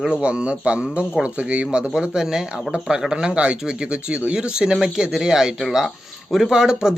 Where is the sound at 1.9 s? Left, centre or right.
Centre.